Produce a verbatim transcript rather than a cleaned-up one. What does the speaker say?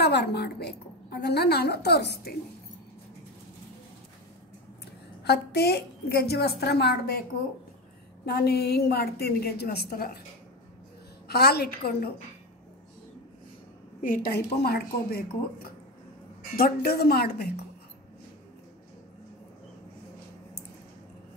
Cover ಮಾಡಬೇಕು. ಅದನ್ನು ನಾನು ತೋರಿಸ್ತೀನಿ. ಹತ್ತಿ ಗೆಜ್ಜೆ ವಸ್ತ್ರ ಮಾಡಬೇಕು. ನಾನು ಹಿಂಗೆ ಮಾಡ್ತೀನಿ ಗೆಜ್ಜೆ ವಸ್ತ್ರ. ಹಾಲು ಇಟ್ಕೊಂಡು ಈ ಟೈಪು ಮಾಡ್ಕೋಬೇಕು, ದೊಡ್ಡದು ಮಾಡಬೇಕು.